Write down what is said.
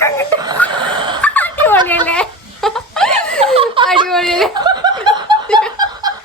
അടിപൊളിയല്ലേ? അടിപൊളിയല്ലേ?